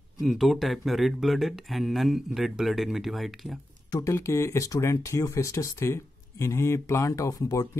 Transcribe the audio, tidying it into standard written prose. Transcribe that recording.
दो टाइप में, red blooded and non red blooded में डिवाइड किया। अरिस्टोटल के स्टूडेंट थियोफ्रेस्टस थे, इन्हें plant of botany.